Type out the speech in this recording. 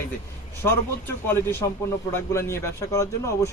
সর্বোচ্চ কোয়ালিটি সম্পন্ন প্রোডাক্টগুলো নিয়ে ব্যবসা করার জন্য অবশ্যই।